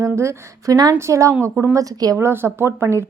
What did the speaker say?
இருந்து ஃபினான்ஷியலாக அவங்க குடும்பத்துக்கு எவ்வளோ சப்போர்ட் பண்ணியிருப்பாங்க.